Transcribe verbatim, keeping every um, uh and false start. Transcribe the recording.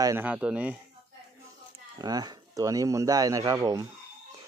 นะฮะตัวนี้ นะตัวนี้หมุนได้นะครับผม